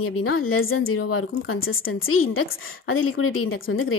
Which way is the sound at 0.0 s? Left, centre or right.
Left.